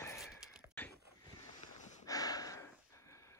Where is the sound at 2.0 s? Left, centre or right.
Centre.